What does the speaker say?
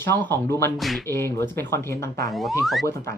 ช่องของดูมันดีเอง หรือว่าจะเป็นคอนเทนต์ต่างๆ หรือว่าเพลง cover ต่างๆ